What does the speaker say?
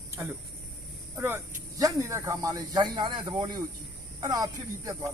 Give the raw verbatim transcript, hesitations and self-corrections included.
အဲ့လိုအဲ့တော့ရပ်နေတဲ့ခါမှာလဲယိုင်လာတဲ့သဘောလေးကိုကြည့်အဲ့ဒါဖြစ်ပြီးပျက်သွား။